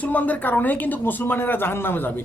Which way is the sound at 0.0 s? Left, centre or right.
Centre.